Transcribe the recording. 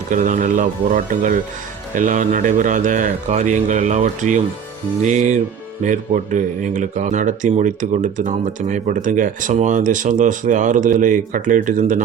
இருக்கிறதான எல்லா போராட்டங்கள், எல்லா நடைபெறாத காரியங்கள் எல்லாவற்றையும் நீர் மேற்போட்டு எங்களுக்கு நடத்தி முடித்து கொடுத்து நாமத்தை மேம்படுத்துங்க. சமாதானத்தை, சந்தோஷத்தை, ஆறுதலை கட்டளையிட்டு தந்த.